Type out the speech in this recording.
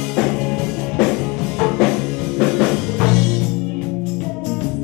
(no speech)